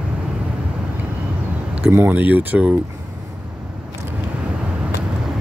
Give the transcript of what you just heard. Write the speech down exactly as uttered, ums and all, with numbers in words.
Good morning, YouTube.